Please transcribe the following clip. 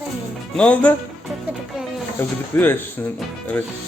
Ne oldu? Çok gıdıklanıyorum. Ya gıdıklıyor ya şimdi. Evet.